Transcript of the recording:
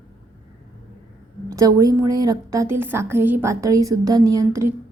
चवळीमुळे रक्तातील साखरेची पातळीसुद्धा नियंत्रित.